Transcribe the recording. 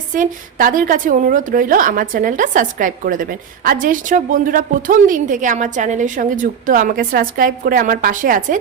এসেছেন তাদের কাছে অনুরোধ রইল আমার চ্যানেলটা সাবস্ক্রাইব করে দেবেন। আর যেসব বন্ধুরা প্রথম দিন থেকে আমার চ্যানেলের সঙ্গে যুক্ত, আমাকে সাবস্ক্রাইব করে আমার পাশে আছে,